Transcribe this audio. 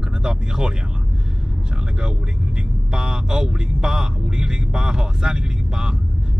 可能到明后年了。像那个508哦，508、5008号、3008。